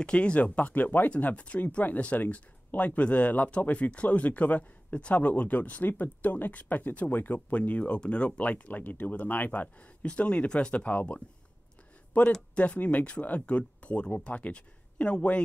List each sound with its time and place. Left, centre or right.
0.0 s speech: left